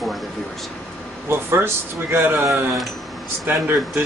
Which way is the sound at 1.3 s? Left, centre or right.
Right.